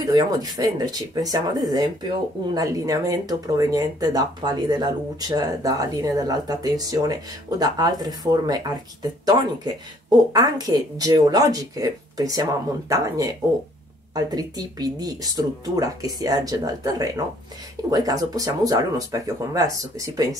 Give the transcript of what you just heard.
Dobbiamo difenderci, pensiamo ad esempio un allineamento proveniente da pali della luce, da linee dell'alta tensione o da altre forme architettoniche o anche geologiche, pensiamo a montagne o altri tipi di struttura che si erge dal terreno. In quel caso possiamo usare uno specchio convesso che si pensa